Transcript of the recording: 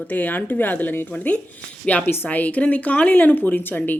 అంటువ్యాధులు అనేటువంటిది వ్యాపిస్తాయి. క్రింది ఖాళీలను పూరించండి.